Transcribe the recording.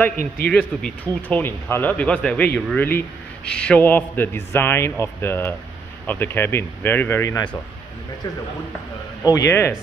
Like interiors to be two-tone in color because that way you really show off the design of the cabin. Very, very nice. Oh. And it matches the wood. Oh yes.